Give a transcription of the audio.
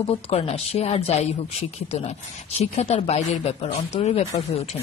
বোধ করে না, সে আর যাই হোক শিক্ষিত নয়। শিক্ষা তার বাইরের ব্যাপার, অন্তরের ব্যাপার হয়ে ওঠে।